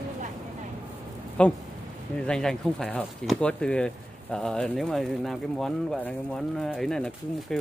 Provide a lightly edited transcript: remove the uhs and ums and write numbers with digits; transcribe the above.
Không, dành dành không phải hợp, chỉ có từ nếu mà làm cái món gọi là cái món ấy này là cứ kêu.